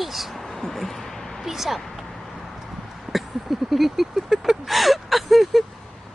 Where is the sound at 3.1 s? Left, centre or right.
Centre.